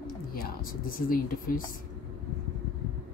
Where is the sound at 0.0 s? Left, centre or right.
Left.